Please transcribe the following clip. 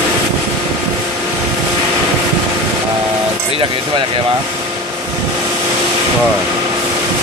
啊，这只个，这只个吗？哦。